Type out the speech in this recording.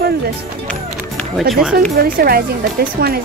This one. But this one's really surprising, but this one is